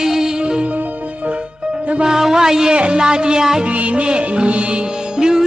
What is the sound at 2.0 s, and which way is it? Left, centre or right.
Music, centre.